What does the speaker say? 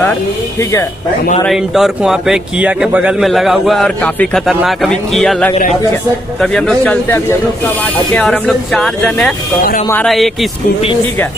ठीक है, हमारा इंटॉर्क वहाँ पे किया के बगल में लगा हुआ है और काफी खतरनाक अभी किया लग रहा है, ठीक है। तभी हम लोग चलते हैं, अभी हम लोग सब आ चुके हैं और हम लोग 4 जन हैं और हमारा एक स्कूटी, ठीक है।